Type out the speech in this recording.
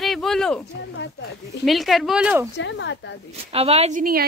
अरे बोलो, जय माता दी। मिलकर बोलो, जय माता दी। आवाज नहीं आई।